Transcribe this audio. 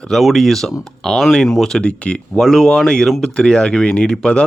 Rowdyism, online மோசடிக்கு வலுவான இரும்பு திரையாகவே நீடிப்பதால்.